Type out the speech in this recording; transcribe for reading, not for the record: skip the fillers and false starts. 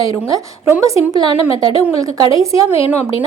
ஆயிருங்க. ரொம்ப சிம்பிளான மெத்தடு. உங்களுக்கு கடைசியாக வேணும் அப்படின்னா.